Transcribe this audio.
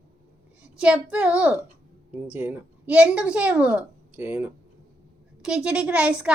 చెప్పు. నేను చేయను. ఎందుకు చేయవు? చేయను. కిచడీకి రైస్.